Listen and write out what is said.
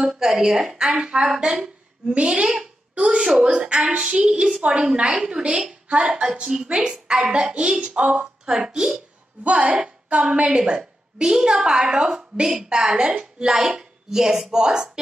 Career and have done mere two shows and she is 49 today. Her achievements at the age of 30 were commendable. Being a part of big banner like Yes Boss.